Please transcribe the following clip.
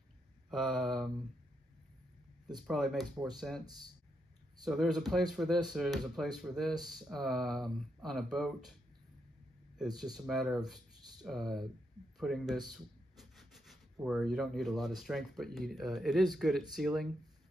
This probably makes more sense. So there's a place for this, there's a place for this. On a boat, it's just a matter of putting this where you don't need a lot of strength, but it is good at sealing.